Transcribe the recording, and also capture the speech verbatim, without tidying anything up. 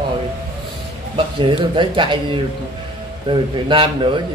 Rồi bác sĩ tôi thấy chạy gì từ, từ nam nữa.